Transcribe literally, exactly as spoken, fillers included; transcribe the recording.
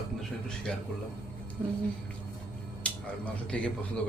আপনাদের সঙ্গে একটু শেয়ার করলাম। আর মাংস কে কে পছন্দ।